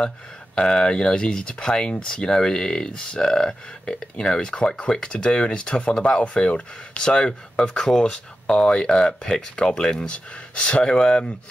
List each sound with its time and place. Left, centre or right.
0.6 s speech: left